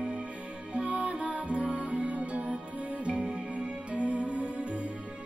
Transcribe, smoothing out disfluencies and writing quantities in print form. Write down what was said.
あなたは手を振る。